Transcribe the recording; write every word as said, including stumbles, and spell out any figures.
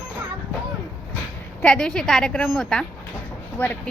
त्या दिवशी कार्यक्रम होता वरती.